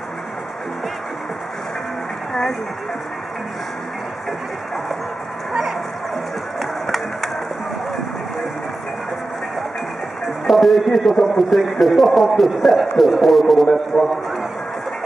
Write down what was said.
Allez. Temps vérifié 65, 67 pour le chronomètre.